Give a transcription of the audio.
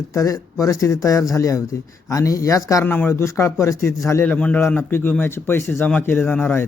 परिस्थिती तयार झाली होती आणि याच कारणामुळे दुष्काळ परिस्थिती झालेल्या मंडळांना पीक विम्याचे पैसे जमा केले जाणार आहेत.